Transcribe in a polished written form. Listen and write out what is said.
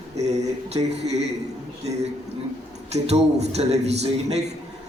Tych tytułów telewizyjnych.